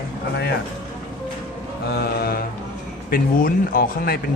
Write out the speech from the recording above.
อะไรอ่ะ เป็นวุ้นอ๋อข้างในเป็น